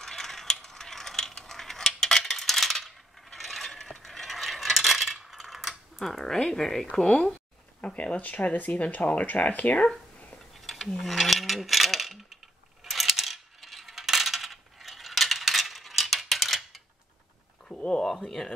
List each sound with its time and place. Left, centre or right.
0.0 s mechanisms: centre
6.2 s speech: centre
7.8 s speech: left
10.6 s a sound: centre
11.0 s coin: centre
17.6 s a sound: centre